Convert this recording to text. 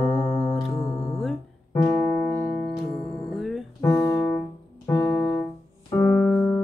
둘, 둘.